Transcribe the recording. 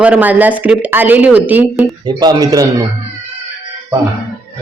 मला स्क्रिप्ट आलेली होती. हे पहा मित्रांनो, पहा.